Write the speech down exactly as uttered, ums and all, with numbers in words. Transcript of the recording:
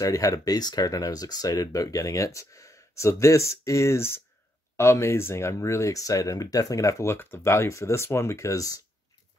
I already had a base card and I was excited about getting it. So this is amazing. I'm really excited. I'm definitely gonna have to look up the value for this one because